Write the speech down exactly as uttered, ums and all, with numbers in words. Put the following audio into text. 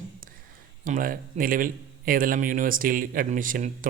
നമ്മളെ നിലവിൽ ഏതെല്ലാം യൂണിവേഴ്സിറ്റിയിൽ അഡ്മിഷൻ.